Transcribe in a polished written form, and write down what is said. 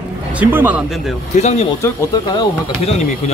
짐벌만 안 된대요. 대장님 어떨까요? 그러니까 대장님이 그냥.